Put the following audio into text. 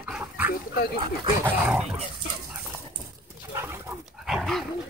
得不到就毁掉它。